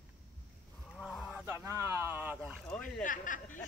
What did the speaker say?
Ah, danada! Olha!